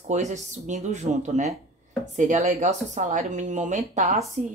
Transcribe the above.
Coisas subindo junto, né? Seria legal se o salário mínimo aumentasse.